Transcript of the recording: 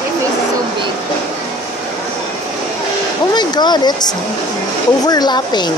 My face is so big. Oh my god, it's overlapping.